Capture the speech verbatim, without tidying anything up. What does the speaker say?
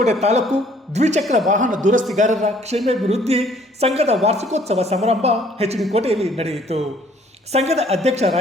ತಾಲೂಕು ದ್ವಿಚಕ್ರ ವಾಹನ ದುರಸ್ತಿಗಾರರ ಕ್ಷೇಮಾಭಿವೃದ್ಧಿ ಸಂಘದ ವಾರ್ಷಿಕೋತ್ಸವ ಸಮಾರಂಭ ಎಚ್ ಡಿ ಕೋಟೆಯಲ್ಲಿ ನಡೆಯಿತು. ಸಂಘದ ಅಧ್ಯಕ್ಷ.